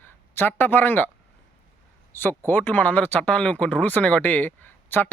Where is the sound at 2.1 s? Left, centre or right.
Left.